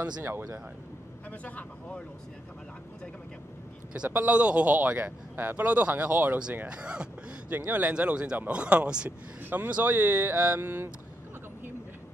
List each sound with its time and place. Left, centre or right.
0.2 s speech: right
1.4 s speech: centre
4.1 s speech: right
6.7 s speech: centre
7.5 s speech: right
7.9 s speech: centre; by 10.9 s right